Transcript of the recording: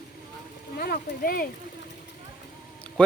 মামা কইবে।